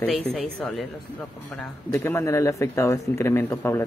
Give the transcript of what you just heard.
6 soles lo compraba. ¿De qué manera le ha afectado este incremento paulatino?